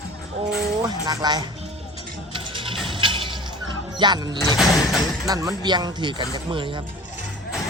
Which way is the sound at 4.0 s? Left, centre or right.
Centre.